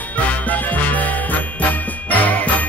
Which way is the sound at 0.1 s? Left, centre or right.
Left.